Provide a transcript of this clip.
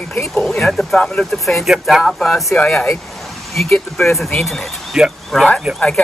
People, you know, Department of Defense, DARPA, CIA, you get the birth of the internet. Right? Yep. Okay.